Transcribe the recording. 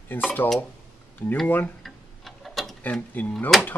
Install the new one, and in no